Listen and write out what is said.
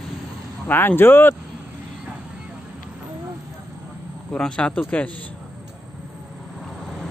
Lanjut. Kurang satu, guys.